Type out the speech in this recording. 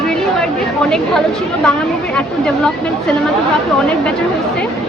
Really worth it, অনেক ভালো ছিল। বাংলা মুভির এত ডেভেলপমেন্ট, সিনেমাটোগ্রাফি অনেক বেটার হয়েছে।